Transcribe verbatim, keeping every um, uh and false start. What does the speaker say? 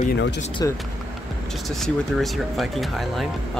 You know, just to just to see what there is here at Viking Highline.